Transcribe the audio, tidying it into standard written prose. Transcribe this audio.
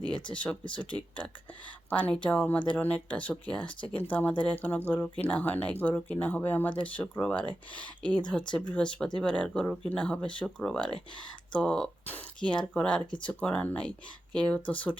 দিয়েছে, সব কিছু ঠিকঠাক। পানিটাও আমাদের অনেকটা শুকিয়ে আসছে, কিন্তু আমাদের এখনও গরু কিনা হয় নাই। গরু কিনা হবে আমাদের শুক্রবারে। ঈদ হচ্ছে বৃহস্পতিবারে আর গরু কিনা হবে শুক্রবারে। তো কি আর করার, কিছু করার নাই, কেউ তো ছুটি।